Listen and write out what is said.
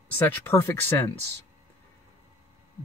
such perfect sense.